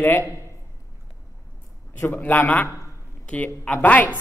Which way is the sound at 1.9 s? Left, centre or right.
Left.